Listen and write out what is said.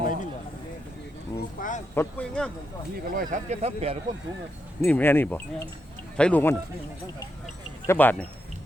นี่ก็137 38ความสูงครับ นี่แม่นี่บ่ ใช้ลูกมัน จักบาทนี่